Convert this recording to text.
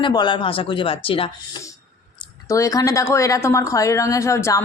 বলার ভাষা খুঁজে পাচ্ছি না। তো এখানে দেখো এরা তোমার খয়েরি রঙের সব জামা।